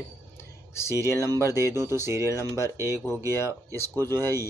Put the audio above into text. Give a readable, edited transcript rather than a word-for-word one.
Serial number दे दूं तो serial number 1 हो गया। इसको जो है।